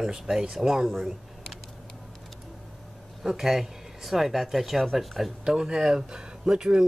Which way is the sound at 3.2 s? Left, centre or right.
Centre.